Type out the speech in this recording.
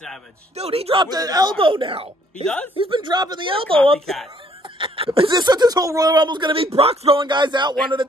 Savage. Dude, he dropped an elbow now. He does? He's been dropping the elbow up. Copycat. Is this what this whole Royal Rumble's going to be? Brock throwing guys out one at a